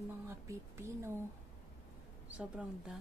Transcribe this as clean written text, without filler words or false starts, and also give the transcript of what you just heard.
Mga pipino. Sobrang dami.